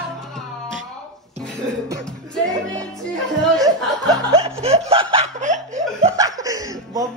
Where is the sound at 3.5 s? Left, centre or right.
Centre.